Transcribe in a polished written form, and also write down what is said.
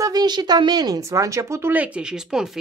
Să vin și te ameninț la începutul lecției și spun: